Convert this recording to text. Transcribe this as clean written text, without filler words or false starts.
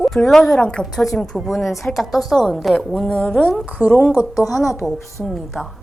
블러셔랑 겹쳐진 부분은 살짝 떴었는데 오늘은 그런 것도 하나도 없습니다.